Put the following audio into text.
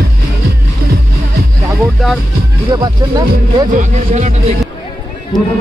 সাগরদার খুঁজে পাচ্ছেন না, পেয়েছে।